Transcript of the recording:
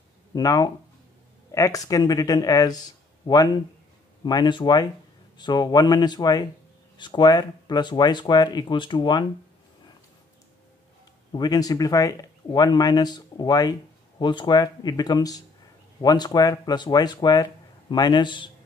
Now x can be written as 1 minus y. So 1 minus y square plus y square equals to 1. We can simplify 1 minus y whole square, it becomes 1 square plus y square minus